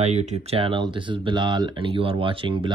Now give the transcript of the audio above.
My YouTube channel. This is Bilal and you are watching Bilal.